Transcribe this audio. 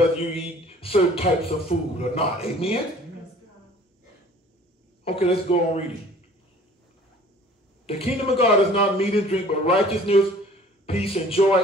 Whether you eat certain types of food or not. Amen? Okay, let's go on reading. The kingdom of God is not meat and drink, but righteousness, peace, and joy.